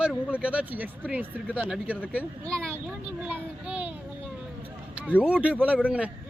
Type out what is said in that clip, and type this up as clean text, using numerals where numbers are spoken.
மாதிரி உங்களுக்கு ஏதாச்சும் எக்ஸ்பீரியன்ஸ் இருக்குதா நடிக்கிறதுக்கு? இல்லை, நான் யூடியூப்ல வந்துட்டு கொஞ்சம். யூடியூப்பெல்லாம் விடுங்கண்ணே.